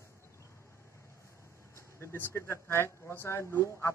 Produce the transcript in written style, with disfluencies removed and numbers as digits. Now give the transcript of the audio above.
Biscuit रखा है, थोड़ा सा नो आप।